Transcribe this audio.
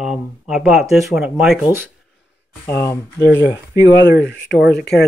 I bought this one at Michael's. There's a few other stores that carry